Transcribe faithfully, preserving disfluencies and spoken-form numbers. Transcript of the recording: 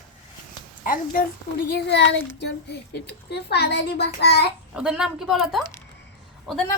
একজন পুড়ে গেছে, আরেকজন একটু পাড়ানি বাসায়। ওদের নাম কি বলো তো? ওদের নাম।